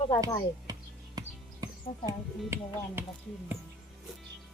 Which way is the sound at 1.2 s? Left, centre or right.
Centre.